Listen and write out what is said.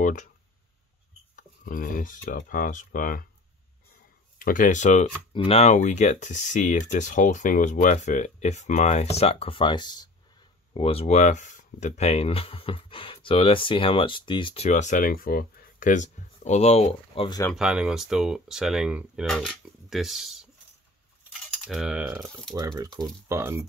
And then this is our power supply. Okay, so now we get to see if this whole thing was worth it, if my sacrifice was worth the pain. So let's see how much these two are selling for, because although obviously I'm planning on still selling, you know, this whatever it's called, button.